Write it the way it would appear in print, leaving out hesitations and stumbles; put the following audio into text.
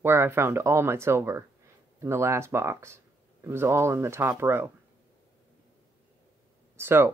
Where I found all my silver in the last box. It was all in the top row. So,